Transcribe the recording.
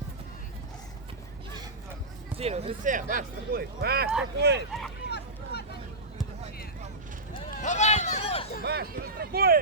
Сильно, все, Макс, страхуй. Макс, страхуй. Давай, Макс, ти страхуй.